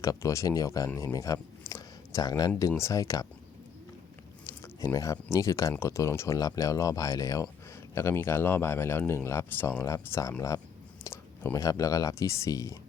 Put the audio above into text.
กลับตัวเช่นเดียวกันเห็นไหมครับ จากนั้นดึงไส้กลับ เห็นไหมครับ นี่คือการกดตัวลงชนรับแล้วล่อ buy แล้ว แล้วก็มีการล่อ buy มาแล้ว 1 รับ 2 รับ 3 รับ ถูกไหมครับ แล้วก็รับที่